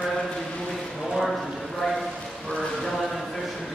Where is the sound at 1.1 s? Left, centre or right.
Centre.